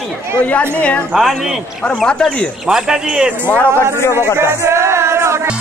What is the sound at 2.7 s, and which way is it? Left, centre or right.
Speech, centre.